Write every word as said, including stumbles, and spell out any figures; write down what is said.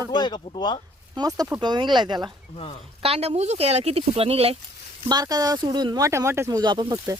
फुटवा आहे का फुटवा? मस्त फुटवा निघलाय त्याला. कांड्या मोजू का याला किती फुटवा निघलाय? बारका सोडून मोठ्या मोठ्याच मोजू आपण फक्त.